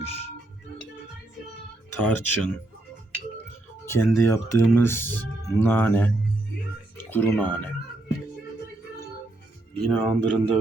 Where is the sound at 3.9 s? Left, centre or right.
Centre.